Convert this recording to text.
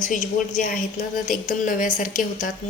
Switchboard जे आहेत ना, तर ते एकदम नव्यासारखे होतात.